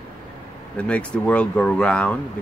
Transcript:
that makes the world go round.